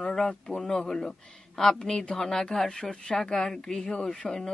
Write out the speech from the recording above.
মনোরথ পূর্ণ হল। আপনি ধনাগার, শস্যাগার, গৃহ ও সৈন্য।